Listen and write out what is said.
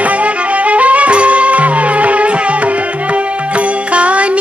(no speech)